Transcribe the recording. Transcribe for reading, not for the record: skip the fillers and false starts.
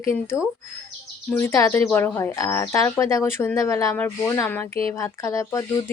কিন্তু মুরগি তাড়াতাড়ি বড় হয়। আর তারপর দেখো সন্ধ্যাবেলা আমার বোন আমাকে ভাত খাওয়ার পর দুধ।